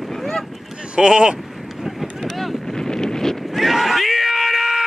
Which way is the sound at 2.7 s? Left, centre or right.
Centre.